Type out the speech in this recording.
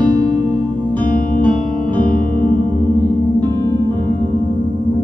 (no speech)